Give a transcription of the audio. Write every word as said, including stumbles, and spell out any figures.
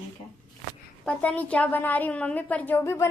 पता नहीं क्या बना रही हूँ मम्मी, पर जो भी बना।